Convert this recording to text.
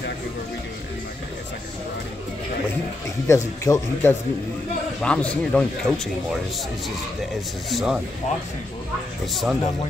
Exactly where we do it, and like it's like a karate. But he doesn't coach. He doesn't. Ramos Senior don't even coach anymore. It's his son. Boxing. His son does it.